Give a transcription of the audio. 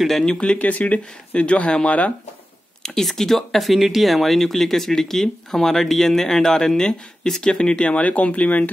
Nucleic acid जो है हमारा, इसकी जो एफिनिटी है हमारी न्यूक्लिक एसिड की, हमारा DNA and RNA, इसकी एफिनिटी हमारे कॉम्प्लीमेंट्री।